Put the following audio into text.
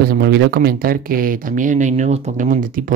Se me olvidó comentar que también hay nuevos Pokémon de tipo